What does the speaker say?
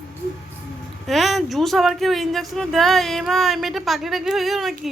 হ্যাঁ, জুস আবার কেউ ইঞ্জেকশন দেয়? এ মা, এই মেয়েটা পাগলি টাগলি হয়ে গেল নাকি?